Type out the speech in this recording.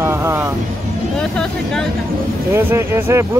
Ajá. Todo eso se carga. Ese Blue.